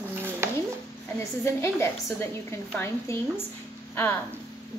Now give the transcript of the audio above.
Mean, and this is an index so that you can find things.